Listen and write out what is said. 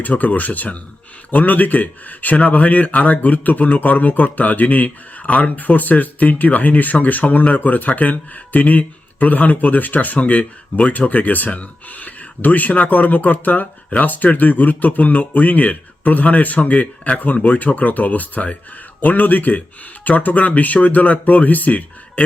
বৈঠকে বসেছেন। অন্যদিকে সেনাবাহিনীর আর এক গুরুত্বপূর্ণ কর্মকর্তা, যিনি আর্মড ফোর্সের তিনটি বাহিনীর সঙ্গে সমন্বয় করে থাকেন, তিনি প্রধান উপদেষ্টার সঙ্গে বৈঠকে গেছেন। দুই সেনা কর্মকর্তা রাষ্ট্রের দুই গুরুত্বপূর্ণ উইংয়ের প্রধানের সঙ্গে এখন বৈঠকরত অবস্থায়। অন্যদিকে চট্টগ্রাম বিশ্ববিদ্যালয় প্রভিসির।